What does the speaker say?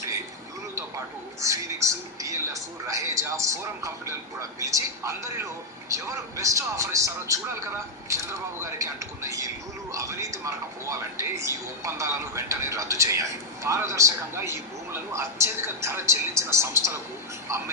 లూలుతో పాటు Phoenix, DLF, Raheja, forum కంపెనీలను కూడా పిలిచి అందరిలో ఎవరు బెస్ట్ ఆఫర్ ఇస్తారో చూడాలి కదా. చంద్రబాబు గారికి అంటుకున్న ఈ లూలు అవినీతి మరక పోవాలంటే ఈ ఒప్పందాలను వెంటనే రద్దు చేయాలి. పారదర్శకంగా ఈ భూములను అత్యధిక ధర చెల్లించిన సంస్థలకు అమ్మే.